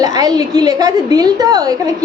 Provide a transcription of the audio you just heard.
কি লেখা আছে? দিল তো এখানে।